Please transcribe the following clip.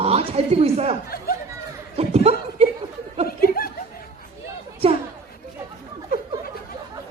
잘 뛰고 있어요. 자, 여기. 자.